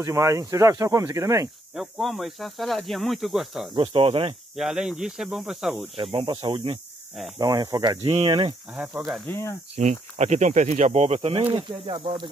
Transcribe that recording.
Demais, hein? Seu Jaco, o senhor come isso aqui também? Eu como, isso é uma saladinha muito gostosa. Gostosa, né? E além disso é bom pra saúde. É bom pra saúde, né? É. Dá uma refogadinha, né? Uma refogadinha. Sim. Aqui tem um pezinho de abóbora também, né? Aqui tem pé de abóbora.